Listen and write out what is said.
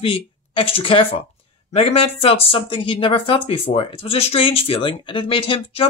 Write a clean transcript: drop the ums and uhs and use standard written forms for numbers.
Be extra careful. Mega Man felt something he'd never felt before. It was a strange feeling, and it made him jump.